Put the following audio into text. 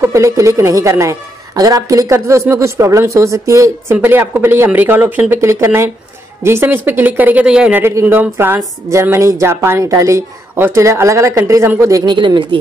पहले क्लिक नहीं करना है। अगर आप क्लिक करते हो तो उसमें कुछ प्रॉब्लम्स हो सकती है। सिंपली आपको पहले ये अमेरिका वाले ऑप्शन पे क्लिक करना है। जैसे हम इस पर क्लिक करेंगे तो यह United Kingdom, France, Germany, Japan, Italy, Australia, अलग अलग कंट्रीज हमको देखने के लिए मिलती है।